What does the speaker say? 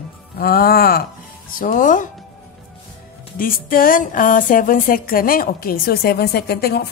Ha. So distance 7 second eh. Okay, so 7 second. Tengok.